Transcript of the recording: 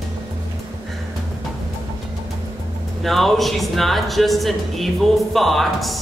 No, she's not just an evil fox.